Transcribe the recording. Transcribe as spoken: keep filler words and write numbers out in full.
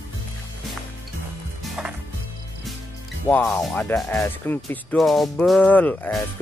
Wow, ada es krim fish double, es krim.